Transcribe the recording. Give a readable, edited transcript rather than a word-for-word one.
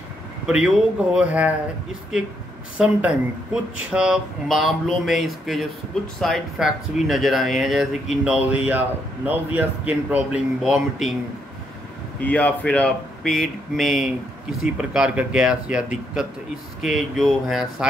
प्रयोग हो है इसके समटाइम कुछ मामलों में इसके जो कुछ साइड इफेक्ट्स भी नज़र आए हैं, जैसे कि nausea, skin problem, vomiting या फिर पेट में किसी प्रकार का गैस या दिक्कत, इसके जो है।